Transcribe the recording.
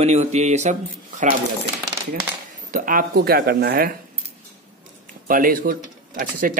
बनी होती है, ये सब खराब हो जाते हैं, ठीक है। तो आपको क्या करना है, पहले इसको अच्छे से।